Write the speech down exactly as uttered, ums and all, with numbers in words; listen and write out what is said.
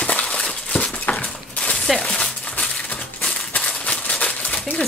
So I think this